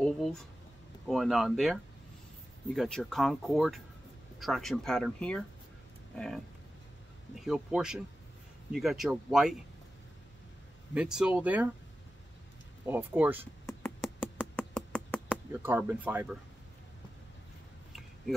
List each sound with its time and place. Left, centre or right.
0.0 s speech: centre
7.4 s speech: centre
11.0 s speech: centre
12.8 s speech: centre
14.5 s a sound: centre
15.5 s speech: centre